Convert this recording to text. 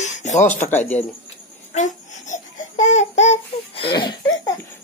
10 ᱴᱟᱠᱟ ᱤᱫᱤᱭᱟᱭ ᱢᱮ᱾